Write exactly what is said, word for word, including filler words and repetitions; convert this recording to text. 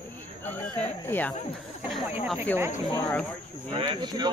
Yeah. I'll feel it tomorrow.